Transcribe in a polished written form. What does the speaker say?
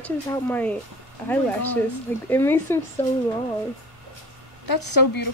Stretches out my eyelashes. Like, it makes them so long. That's so beautiful.